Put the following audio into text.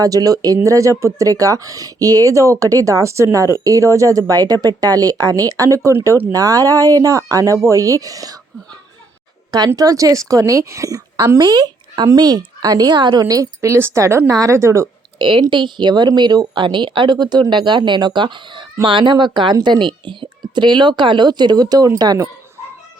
రాజులు ఇంద్రజ పుత్రిక ఏదో ఒకటి దాస్తున్నారు, ఈరోజు అది బయట పెట్టాలి అని అనుకుంటూ నారాయణ అనబోయి కంట్రోల్ చేసుకొని అమ్మీ అమ్మీ అని ఆరుని పిలుస్తాడు నారదుడు. ఏంటి ఎవరు మీరు అని అడుగుతుండగా, నేనొక మానవ కాంతని, త్రిలోకాలు తిరుగుతూ ఉంటాను.